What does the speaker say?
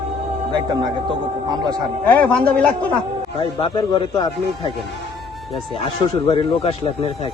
যাইতাম না, আগে তোকে মামলা সারি। এই পাঞ্জাবি লাগতো না। ভাই, বাপের ঘরে তো আপনিই থাকেন, ঠিক আছে, আর শ্বশুর বাড়ির লোক আসলে আপনার থাকে।